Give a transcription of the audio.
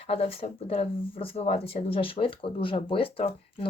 Але все буде розвиватися дуже швидко, дуже швидко. Ну,